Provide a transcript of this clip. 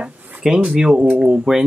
Quem viu o Grand